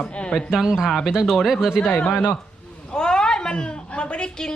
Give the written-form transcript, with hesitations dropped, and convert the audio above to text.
ไปนั่งถ่าเป็นตั้งโดได้เพื่อสิได้มาเนาะ โอ้ยมันไม่ได้กิน.